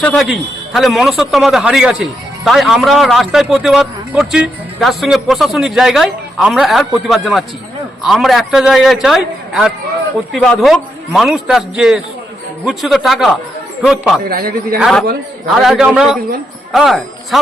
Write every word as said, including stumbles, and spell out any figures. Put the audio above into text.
থাকি তাহলে মনসত্ব আমাদের হারিয়ে গেছে। তাই আমরা রাস্তায় প্রতিবাদ করছি, তার সঙ্গে প্রশাসনিক জায়গায় আমরা এর প্রতিবাদ জানাচ্ছি। আমরা একটা জায়গায় চাই এর প্রতিবাদ হোক, মানুষ তার যে গুচ্ছিত টাকা ফেরত পাক। আর- আর আগে আমরা হ্যাঁ।